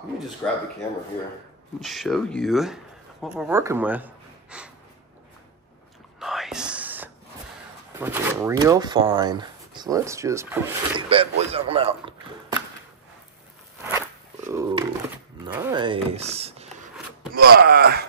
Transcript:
Let me just grab the camera here and show you what we're working with. Nice. Looking real fine. So let's just pull these bad boys on out. Ooh, nice. Ah.